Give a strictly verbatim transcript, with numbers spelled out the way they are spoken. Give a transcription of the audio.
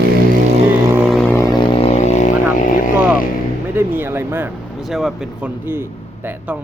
ที่มาทำคลิปก็ไม่ได้มีอะไรมาก ไม่ใช่ว่าเป็นคนที่แตะต้อง